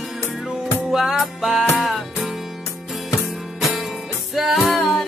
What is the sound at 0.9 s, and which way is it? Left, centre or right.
Music, centre.